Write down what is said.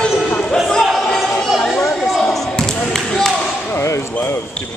I love his hustle. I love his Oh, yeah, he's loud. He's keeping.